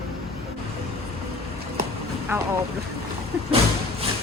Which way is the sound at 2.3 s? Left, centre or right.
Centre.